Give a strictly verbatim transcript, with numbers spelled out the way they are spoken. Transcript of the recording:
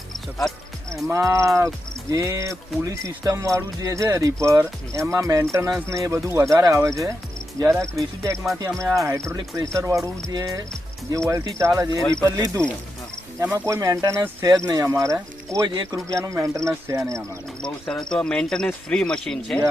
એમાં જે pulley system વાળું જે છે રીપર, એમાં મેન્ટેનન્સ ને એ બધું વધારે આવે છે. જ્યારે કૃષિ ટેકમાંથી અમે આ હાઇડ્રોલિક પ્રેશર વાળું જે જે ઓઇલથી ચાલે છે એ રીપર લીધું, એમાં કોઈ મેન્ટેનન્સ છે જ નહીં અમારે. કોઈ જ એક રૂપિયાનું મેન્ટેનન્સ છે નહીં અમારે. બહુ સરસ. તો maintenance free machine છે.